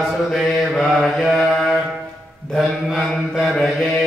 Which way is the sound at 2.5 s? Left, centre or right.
Centre.